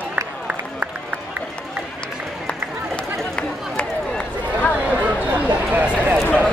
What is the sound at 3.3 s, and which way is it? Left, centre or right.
Run, centre.